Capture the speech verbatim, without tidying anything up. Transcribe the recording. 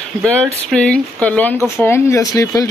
Bed, spring, करलॉन का form या स्लीपवेल।